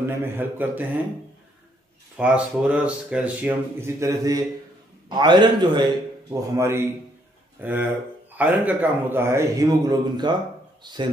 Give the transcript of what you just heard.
करने में हेल्प करते हैं। फास्फोरस, कैल्शियम, इसी तरह से आयरन जो है वो हमारी आयरन का काम होता है हीमोग्लोबिन का।